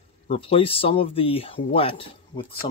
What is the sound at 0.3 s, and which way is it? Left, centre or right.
Speech, centre.